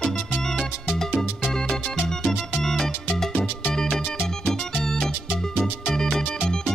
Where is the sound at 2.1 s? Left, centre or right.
Centre.